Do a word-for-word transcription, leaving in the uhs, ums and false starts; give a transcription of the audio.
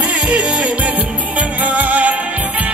ที่ไม่ถึงบังอาจ